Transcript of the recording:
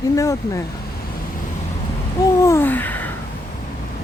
І не одне. Ой.